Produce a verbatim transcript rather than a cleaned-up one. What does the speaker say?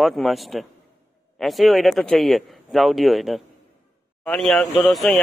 बहुत मस्त है। ऐसे ही वेदर तो चाहिए, क्लाउडी वेदर। और यहाँ तो दोस्तों।